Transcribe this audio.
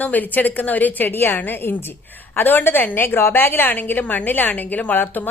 വലിച്ചെടുക്കുന്ന ഒരു ചെടിയാണ് ഇഞ്ചി. അതുകൊണ്ട് തന്നെ ഗ്രോ ബാഗിലാണെങ്കിലും മണ്ണിലാണെങ്കിലും വളർത്തുമ്പോൾ